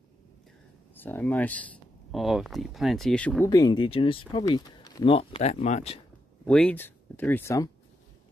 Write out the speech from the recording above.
So most of the plants here will be indigenous, probably not that much weeds, but there is some.